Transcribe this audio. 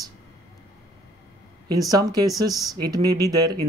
In some cases, it may be there in